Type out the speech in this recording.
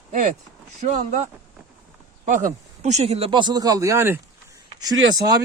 Evet, şu anda bakın bu şekilde basılı kaldı. Yani şuraya sabit.